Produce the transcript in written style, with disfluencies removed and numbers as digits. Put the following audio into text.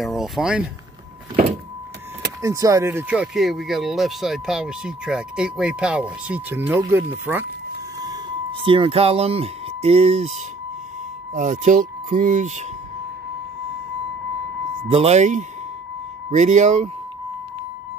They're all fine. Inside of the truck here, we got a left side power seat track, 8-way power. Seats are no good in the front. Steering column is tilt, cruise, delay, radio.